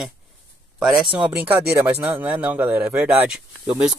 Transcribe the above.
Parece uma brincadeira, mas não, não é não, galera, é verdade. Eu mesmo.